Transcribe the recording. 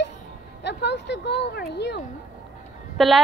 They're supposed to go over here. The